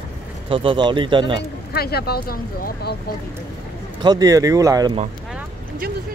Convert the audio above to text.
走走走，绿灯了。看一下包装纸，我包 Cody 的。 Cody 的礼物来了吗？来了。你今天不是去？